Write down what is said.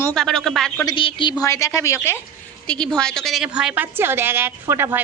মুখ আবার ওকে বার করে দিয়ে কি ভয় দেখাবি ওকে? তুই কি ভয়, তোকে দেখে ভয় পাচ্ছে? ও দেখ, এক ফোঁটা ভয়।